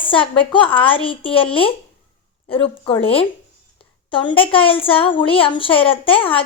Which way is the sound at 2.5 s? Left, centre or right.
Left.